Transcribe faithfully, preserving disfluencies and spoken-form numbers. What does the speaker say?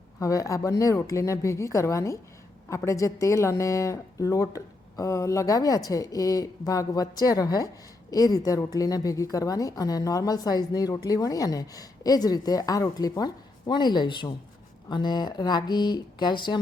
હવે આ બંને રોટલીને ભેગી કરવાની. આપણે જે તેલ અને લોટ લગાવ્યા છે એ ભાગ વચ્ચે રહે એ રીતે રોટલીને ભેગી કરવાની અને નોર્મલ સાઇઝની રોટલી વણીએ ને એ જ રીતે આ રોટલી પણ વણી લઈશું. અને રાગી કેલ્શિયમ.